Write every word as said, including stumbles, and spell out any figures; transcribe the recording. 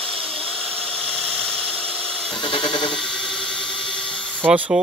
First hole.